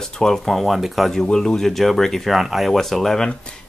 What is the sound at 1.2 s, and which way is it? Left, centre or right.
Speech, centre.